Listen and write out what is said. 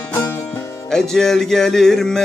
Ecel gelir.